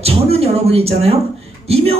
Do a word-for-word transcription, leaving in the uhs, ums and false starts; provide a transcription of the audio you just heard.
저는 여러분 있잖아요. 이명.